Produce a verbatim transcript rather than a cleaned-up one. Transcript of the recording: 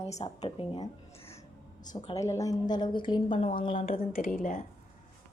வாங்கி சாப்பிட்ருப்பீங்க. ஸோ கடையிலலாம் இந்த அளவுக்கு க்ளீன் பண்ணுவாங்களான்றதும் தெரியல.